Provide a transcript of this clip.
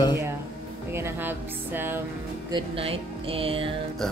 Yeah, we're gonna have some good night and.